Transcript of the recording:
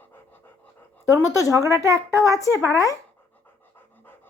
তোর মতো ঝগড়াটা একটাও আছে পাড়ায়?